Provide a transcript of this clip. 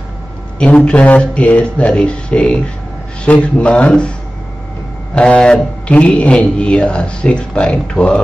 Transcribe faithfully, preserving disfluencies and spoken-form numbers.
Interest is thirty-six, six months. Uh, T in year six by twelve.